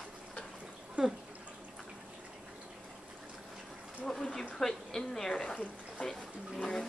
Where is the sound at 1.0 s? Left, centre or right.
Right.